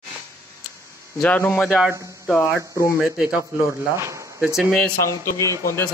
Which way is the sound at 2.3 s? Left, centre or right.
Left.